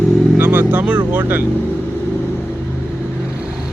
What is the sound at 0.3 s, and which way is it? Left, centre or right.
Speech, right.